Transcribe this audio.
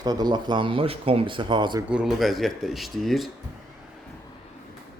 Da laklanmış, kombisi hazır, qurulu vəziyyətdə işləyir.